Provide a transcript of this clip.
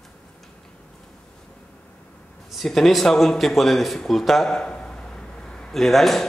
Si tenéis algún tipo de dificultad, le dais.